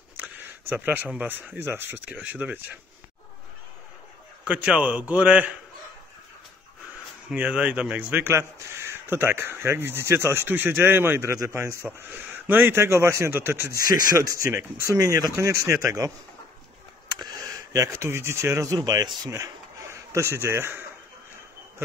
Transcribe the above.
Zapraszam Was i zaraz wszystkiego się dowiecie. Kocioły u góry. Nie zajdą jak zwykle. To tak, jak widzicie, coś tu się dzieje, moi drodzy Państwo. No i tego właśnie dotyczy dzisiejszy odcinek. W sumie nie dokoniecznie tego. Jak tu widzicie, rozruba jest w sumie. To się dzieje.